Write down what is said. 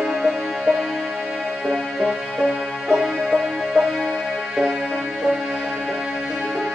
(no speech)